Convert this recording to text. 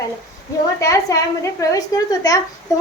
जेव्हा त्या शाळेमध्ये प्रवेश करत होत्या तेव्हा.